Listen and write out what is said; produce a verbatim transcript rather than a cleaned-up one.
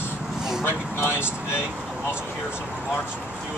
Will recognize today. We'll also hear some remarks from a few.